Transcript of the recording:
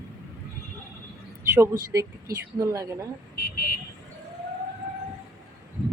সবুজ দেখতে কি সুন্দর লাগে না?